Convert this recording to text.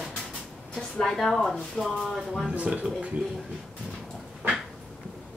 Just lie down on the floor, don't want to do anything.